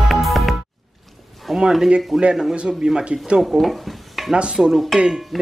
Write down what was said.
Omona ndenge couleur nango ezobima kitoko na solo mpe.